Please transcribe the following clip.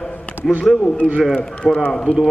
Можливо, вже пора будувати.